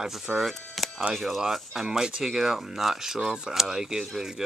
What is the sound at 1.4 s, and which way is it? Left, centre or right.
Speech, centre.